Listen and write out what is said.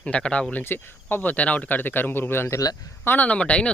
இந்த கடா விழுந்துச்சு. பாப்போம் தெனாவட்டுக்கு அடுத்து கரும்பூர் விழுதான்னு தெரியல. ஆனால் நம்ம டைனோ.